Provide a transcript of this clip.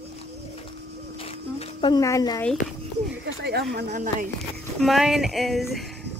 Pang nanay. Because I am a nanay. Mine is